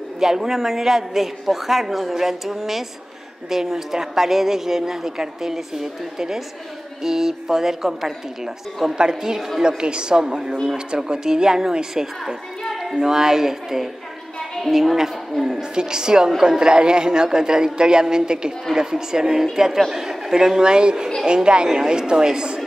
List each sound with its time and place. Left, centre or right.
0.2 s a woman's voice: centre
15.7 s a woman's voice: centre